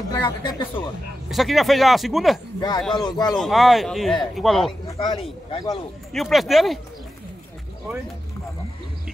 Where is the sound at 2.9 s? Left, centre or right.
Centre.